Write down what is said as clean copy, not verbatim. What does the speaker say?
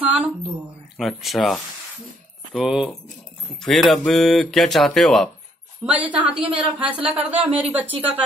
अच्छा, तो फिर अब क्या चाहते हो आप? मैं ये चाहती हूँ मेरा फैसला कर दे और मेरी बच्ची का।